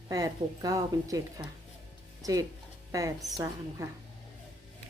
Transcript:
8บวก9เป็น7ค่ะ7 8 3ค่ะ